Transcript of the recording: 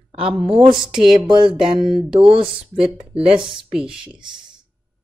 are more stable than those with less species.